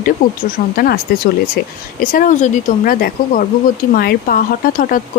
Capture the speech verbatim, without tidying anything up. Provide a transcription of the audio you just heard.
পুত্র সন্তান আসতে চলেছে। এছাড়াও যদি তোমরা দেখো গর্ভবতী মায়ের পা হঠাৎ হঠাৎ করে।